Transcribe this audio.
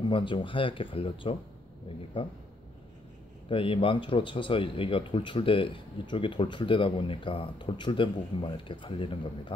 부분만 지금 하얗게 갈렸죠? 여기가. 그러니까 이 망치로 쳐서 여기가 이쪽이 돌출되다 보니까 돌출된 부분만 이렇게 갈리는 겁니다.